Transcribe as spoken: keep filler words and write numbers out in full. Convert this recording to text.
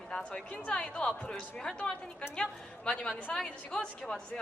저희 퀸즈아이도 앞으로 열심히 활동할 테니까요. 많이 많이 사랑해주시고 지켜봐주세요.